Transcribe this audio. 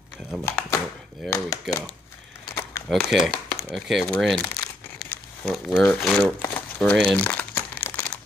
Come on. There we go. Okay, we're in. We're in.